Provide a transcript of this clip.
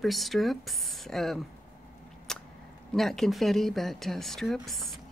Strips, not confetti, but strips.